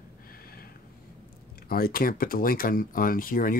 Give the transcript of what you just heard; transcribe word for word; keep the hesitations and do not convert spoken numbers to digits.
I can't put the link on, on here on